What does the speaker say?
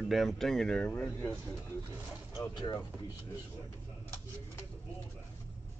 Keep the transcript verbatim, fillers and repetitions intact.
Damn thing in there. I'll tear off a piece of this one.